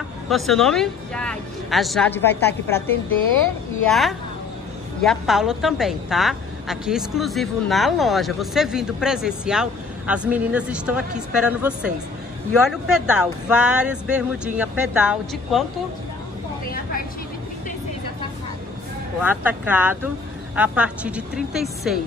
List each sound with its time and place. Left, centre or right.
0.3 s a woman's voice: centre
3.8 s a woman's voice: centre
16.6 s vehicle: left
19.2 s a woman's voice: centre